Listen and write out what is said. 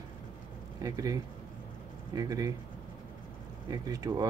Agree, agree, agree to all.